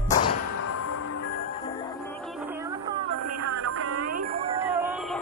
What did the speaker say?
Nikki, stay on the phone with me, hon, okay?